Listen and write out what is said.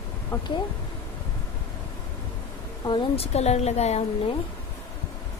Okay, orange colour लगाया हमने।